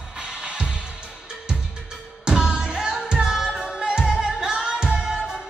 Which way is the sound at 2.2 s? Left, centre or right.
Centre.